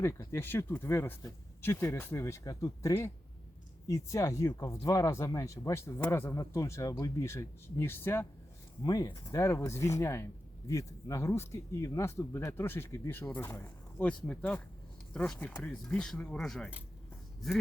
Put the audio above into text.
Наприклад, якщо тут виросте 4 сливочка, а тут 3, і ця гілка в два рази менше, бачите, в два рази вона тонша або більше, ніж ця, ми дерево звільняємо від нагрузки, і в нас тут буде трошечки більше урожаю. Ось ми так трошки збільшили урожай.